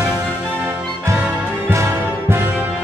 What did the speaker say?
(no speech)